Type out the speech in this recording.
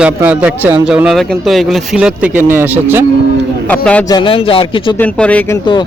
আপনারা দেখছেন যে ওনারা কিন্তু এগুলো সিলেট থেকে নিয়ে এসেছে। আপনারা জানেন যে আর কিছুদিন পরেই কিন্তু